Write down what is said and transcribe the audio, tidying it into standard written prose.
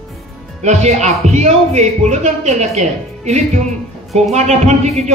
Lasi aphi ove pulo tangte lake ilitum komat aphansi kejok.